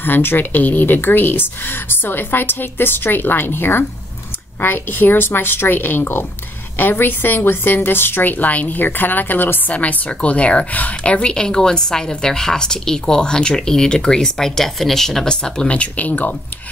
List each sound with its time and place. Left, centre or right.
0.0 s a woman's voice: left